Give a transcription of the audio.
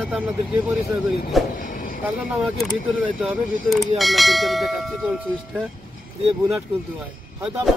আপনাদেরকে পরিচয় করিয়ে দেব। তার জন্য আমাকে ভিতরে যাইতে হবে। ভিতরে গিয়ে আপনাদেরকে আমি দেখাচ্ছি কোন সুইচটা দিয়ে বুনাট খুলতে হয়। হয়তো।